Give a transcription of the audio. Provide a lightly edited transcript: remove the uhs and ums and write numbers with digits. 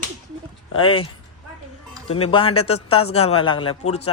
अय, तुम्ही भांड्यातच तास घालवायला लागलाय पुढचा.